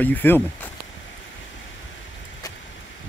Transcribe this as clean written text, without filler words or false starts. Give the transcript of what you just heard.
You feel me?